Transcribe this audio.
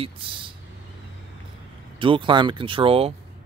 Dual climate control.